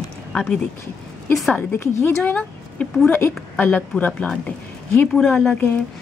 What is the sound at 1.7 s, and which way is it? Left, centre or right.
Speech, left.